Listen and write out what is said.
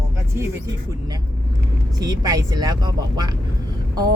ก็ชี้ไปที่คุณนะ ชี้ไปเสร็จแล้วก็บอกว่า อ๋อ